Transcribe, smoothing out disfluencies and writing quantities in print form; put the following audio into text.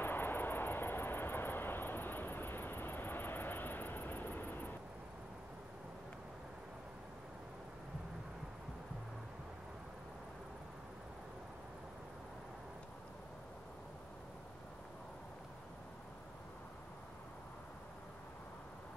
(no speech)